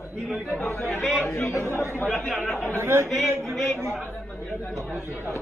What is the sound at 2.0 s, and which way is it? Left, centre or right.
Speech, centre.